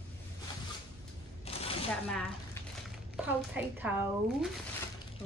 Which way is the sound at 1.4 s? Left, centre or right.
Centre.